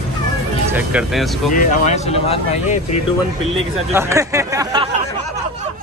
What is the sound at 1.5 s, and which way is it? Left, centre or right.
Speech, left.